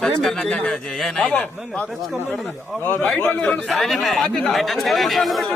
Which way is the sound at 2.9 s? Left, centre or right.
Left.